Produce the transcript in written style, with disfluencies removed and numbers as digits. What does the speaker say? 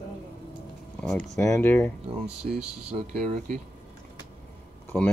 Alexander. Dylan Cease is okay, rookie. Clement.